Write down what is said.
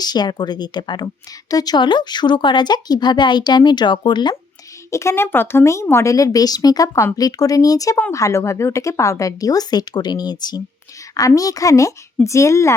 Share করে দিতে পারো। তো চলো শুরু করা যাক কীভাবে আইটা আমি ড্র করলাম। এখানে প্রথমেই মডেলের base makeup complete করে নিয়েছি এবং ভালোভাবে ওটাকে পাউডার দিয়েও সেট করে নিয়েছি। আমি এখানে জেল।